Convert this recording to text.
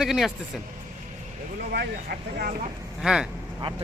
থেকে নিয়ে আসতেছেন? এগুলো ভাই হাট থেকে আনলাম। হ্যাঁ। হাট।